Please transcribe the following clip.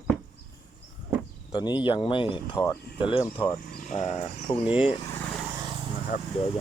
ตอนนี้ยังไม่ถอดจะเริ่มถอด พรุ่งนี้ นะครับ เดี๋ยวยัง